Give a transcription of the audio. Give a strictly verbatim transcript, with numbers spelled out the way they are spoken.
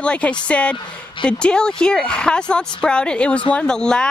Like I said, the dill here has not sprouted. It was one of the last.